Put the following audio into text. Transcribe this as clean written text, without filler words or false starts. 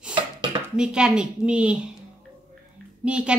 มีแกนิก มีแก